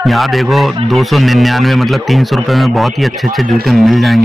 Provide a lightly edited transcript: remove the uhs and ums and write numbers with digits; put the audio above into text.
यहाँ देखो 299 मतलब 300 रुपये में बहुत ही अच्छे अच्छे जूते मिल जाएंगे।